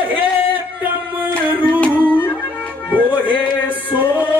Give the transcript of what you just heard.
हे डमरू, वो हे सो।